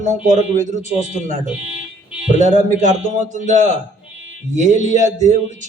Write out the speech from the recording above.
కొరకు ఎదురు చూస్తున్నాడు. పిల్లరా, మీకు అర్థమవుతుందా? ఏలియా దేవుడు.